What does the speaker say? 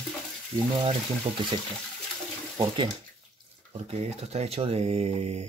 Y no va a dar tiempo que seque. ¿Por qué? Porque esto está hecho de